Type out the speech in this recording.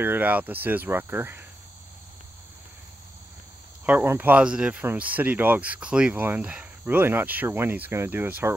Figured it out, this is Rucker. Heartworm positive from City Dogs Cleveland. Really not sure when he's going to do his heartworm.